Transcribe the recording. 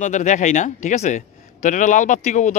আপনাদের দেখাই না, ঠিক আছে? তো এটা লাল বাত্তি কবুতর।